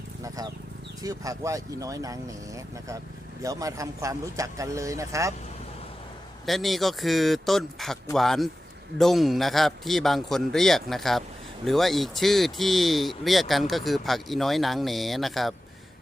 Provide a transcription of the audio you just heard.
นะครับ ชื่อผักว่าอีน้อยนางแหนนะครับ เดี๋ยวมาทำความรู้จักกันเลยนะครับ และนี่ก็คือต้นผักหวานดงนะครับ ที่บางคนเรียกนะครับ หรือว่าอีกชื่อที่เรียกกันก็คือผักอีน้อยนางแหนนะครับ